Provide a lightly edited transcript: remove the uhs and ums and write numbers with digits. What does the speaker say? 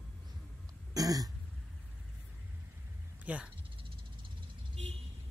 Yeah.